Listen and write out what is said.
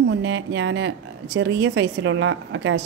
മുന്നേ ഞാൻ ചെറിയ സൈസിലുള്ള കാഷ്യൂ.